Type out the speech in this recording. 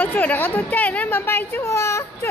Chuột đó tôi chạy nên mà bay chưa.